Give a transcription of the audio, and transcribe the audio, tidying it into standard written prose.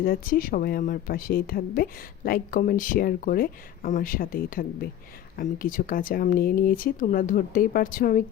যাচ্ছি। সবাই আমার পাশেই থাকবে, like comment share করে আমার সাথেই থাকবে। আমি কিছু কাঁচা আম নিয়ে নিয়েছি, তোমরা ধরতেই পারছো আমি।